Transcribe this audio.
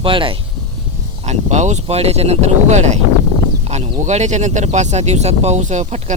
पडाय आणि पाऊस पडल्याच्या नंतर उघाड आहे आणि उघाड्याच्या नंतर 5-6 दिवसात पाऊस फटका.